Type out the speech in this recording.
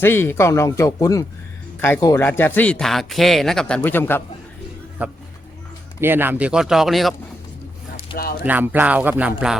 ซี่ก้องนองโจกุน ขายโคราชซี่ถาแค่นะครับท่านผู้ชมครับ ครับ เนี่ยน้ำที่ก็ตอกนี้ครับ น้ำเปล่าครับน้ำเปล่า